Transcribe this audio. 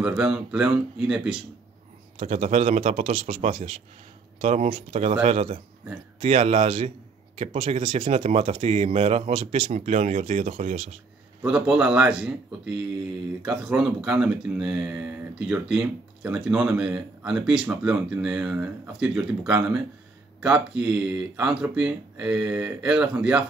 Βερβένων πλέον είναι επίσημη. Τα καταφέρατε μετά από τόσες προσπάθειες. Τώρα όμως που τα καταφέρατε, Ναι. Τι αλλάζει και πώς έχετε σκεφτεί να τιμάτε αυτή η ημέρα ως επίσημη πλέον γιορτή για το χωριό σας; Πρώτα απ' όλα αλλάζει ότι κάθε χρόνο που κάναμε τη γιορτή και ανακοινώναμε ανεπίσημα πλέον αυτή τη γιορτή που κάναμε, κάποιοι άνθρωποι έγραφαν διάφορα.